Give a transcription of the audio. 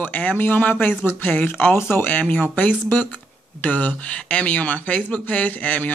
Add me on my Facebook page. Also add me on Facebook. Duh. Add me on my Facebook page. Add me